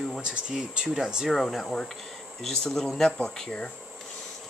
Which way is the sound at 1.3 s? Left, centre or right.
Centre.